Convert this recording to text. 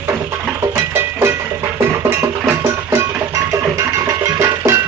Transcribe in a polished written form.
(no speech)